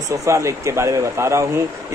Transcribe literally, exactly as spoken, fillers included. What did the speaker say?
Sofa leg के बारे में बता रहा हूँ।